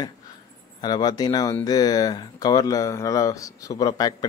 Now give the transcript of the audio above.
அதில் பார்த்தீங்கன்னா வந்து கவரில் நல்லா சூப்பராக பேக் பண்ணி.